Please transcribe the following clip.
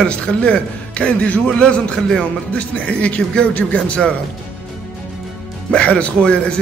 تخليه، كاين des joueurs لازم تخليهم، ما تقدرش تنحي équipe كاع وتجيب كاع مساغر. محرز خويا العزيز.